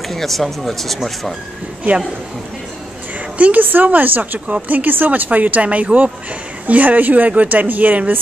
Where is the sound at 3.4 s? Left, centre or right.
Right.